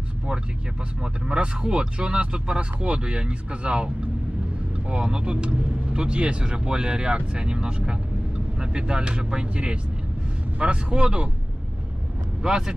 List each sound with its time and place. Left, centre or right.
1.0 s speech: right
12.4 s speech: centre